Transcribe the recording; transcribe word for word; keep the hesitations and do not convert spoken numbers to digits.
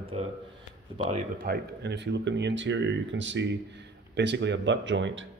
The, the body of the pipe. And if you look in the interior, you can see basically a butt joint.